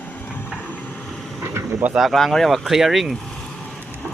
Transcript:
หรือภาษากลางเขาเรียกว่า clearing.